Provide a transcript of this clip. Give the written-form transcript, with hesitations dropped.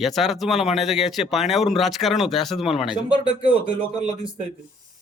याचा अर्थ तुम्हाला म्हणायचं की याचे पाण्यावरून राजकारण होतंय असं तुम्हाला म्हणायचं? 100% होते, लोकांना दिसतंय ते.